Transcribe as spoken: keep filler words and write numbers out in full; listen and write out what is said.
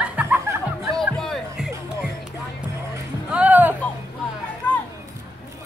Oh.